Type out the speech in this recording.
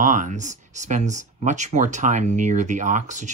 Bonds spends much more time near the oxygen.